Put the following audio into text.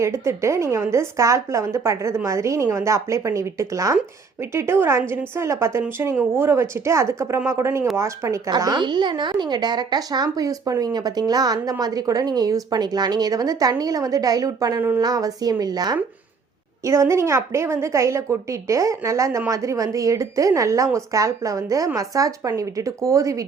எடுத்துட்டு நீங்கள் வந்து ஸ்கேல்பில் வந்து படுறது மாதிரி நீங்கள் வந்து அப்ளை பண்ணி விட்டுக்கலாம். விட்டுட்டு ஒரு 5 நிமிஷம் இல்லை 10 நிமிஷம் நீங்கள் ஊற வச்சுட்டு அதுக்கப்புறமா கூட நீங்கள் வாஷ் பண்ணிக்கலாம். அப்படி இல்லைன்னா நீங்கள் டேரெக்டாக ஷாம்பு யூஸ் பண்ணுவீங்க பார்த்தீங்களா, அந்த மாதிரி கூட நீங்கள் யூஸ் பண்ணிக்கலாம். நீங்கள் இதை வந்து தண்ணியில் வந்து டைலூட் பண்ணணும்லாம் அவசியம் இல்லை. இதை வந்து நீங்கள் அப்படியே வந்து கையில் கொட்டிட்டு நல்லா இந்த மாதிரி வந்து எடுத்து நல்லா உங்கள் ஸ்கேல்பில் வந்து மசாஜ் பண்ணி விட்டுட்டு கோதி.